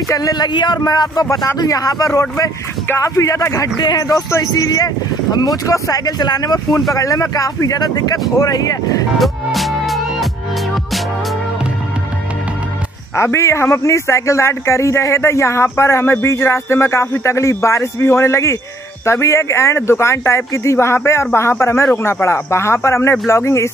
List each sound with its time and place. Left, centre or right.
0.1 s speech: left
3.8 s speech: left
4.3 s speech: left
6.9 s speech: left
9.2 s music: centre
13.1 s a man's voice: left